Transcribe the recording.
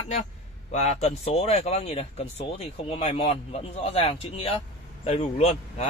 Nhá. Và cần số đây các bác nhìn này, cần số thì không có mài mòn, vẫn rõ ràng chữ nghĩa đầy đủ luôn. Đấy.